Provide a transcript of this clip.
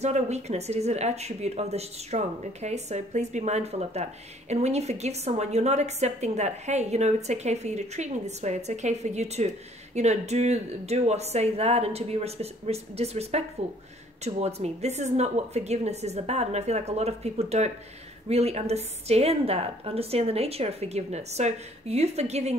Not a weakness, it is an attribute of the strong, okay? So please be mindful of that. And when you forgive someone, you're not accepting that, hey, you know, it's okay for you to treat me this way. It's okay for you to, you know, do or say that and to be disrespectful towards me. This is not what forgiveness is about. And I feel like a lot of people don't really understand that, understand the nature of forgiveness. So you forgiving